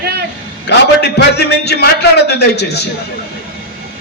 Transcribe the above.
కాబట్టి పరిధి మించి మాట్లాడద్దు దయచేసి.